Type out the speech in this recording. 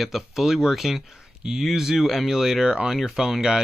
Get the fully working Yuzu emulator on your phone, guys.